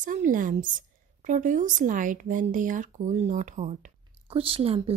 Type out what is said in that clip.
Some lamps produce light when they are cool, not hot. कुछ lamp.